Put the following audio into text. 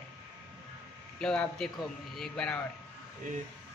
लो आप देखो मुझे एक बार और।